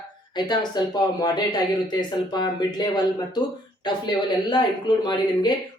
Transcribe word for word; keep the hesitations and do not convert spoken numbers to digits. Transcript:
ಆಯ್ತಾ? ಸ್ವಲ್ಪ ಮಾಡ್ರೇಟ್ ಆಗಿರುತ್ತೆ, ಸ್ವಲ್ಪ ಮಿಡ್ ಲೆವೆಲ್ ಮತ್ತು ಟಫ್ ಲೆವೆಲ್ ಎಲ್ಲ ಇನ್ಕ್ಲೂಡ್ ಮಾಡಿ ನಿಮಗೆ.